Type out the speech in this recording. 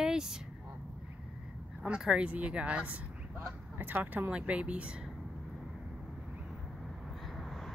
Yes. I'm crazy, you guys. I talk to them like babies.